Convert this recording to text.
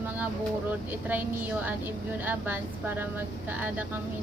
Mga burod, i-try niyo an Evion Advance para magkaada kamo hin